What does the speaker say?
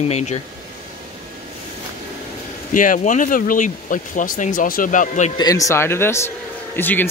Manger. Yeah, one of the really like plus things also about like the inside of this is you can